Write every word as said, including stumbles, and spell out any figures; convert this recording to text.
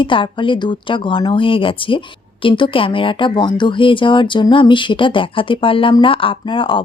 তার ফলে দুধটা ঘন হয়ে গেছে, কিন্তু ক্যামেরাটা বন্ধ হয়ে যাওয়ার জন্য আমি সেটা দেখাতে পারলাম না। আপনারা।